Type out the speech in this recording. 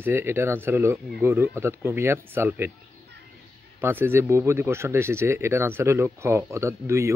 এটার আনসার হলো গরু, অর্থাৎ ক্রোমিয়াম সালফেট। পাঁচে যে বহুপদী কোশ্চেনটা এসেছে এটার আনসার হলো খ, অর্থাৎ 2।